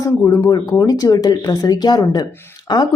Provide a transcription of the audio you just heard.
കൂടുമ്പോൾ കോണിച്ചുവട്ടിൽ പ്രസവിക്കാറുണ്ട്. ആ.